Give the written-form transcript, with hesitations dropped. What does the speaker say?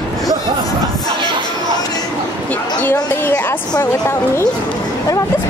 You don't think you can ask for it without me? What about this?